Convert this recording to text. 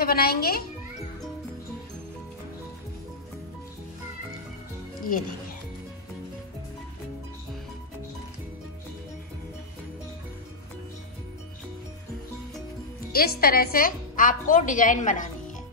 बनाएंगे। ये देखिए, इस तरह से आपको डिजाइन बनानी है।